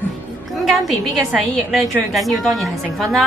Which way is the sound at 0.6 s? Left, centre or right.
Centre.